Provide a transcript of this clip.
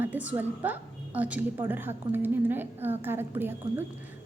ಮತ್ತು ಸ್ವಲ್ಪ chilli powder ಹಾಕ್ಕೊಂಡಿದ್ದೀನಿ, ಅಂದರೆ ಖಾರದ ಪುಡಿ ಹಾಕ್ಕೊಂಡು.